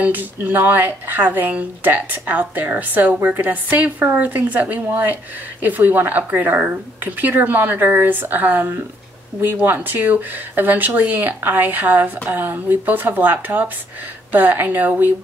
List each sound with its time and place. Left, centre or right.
0.0 s speech: right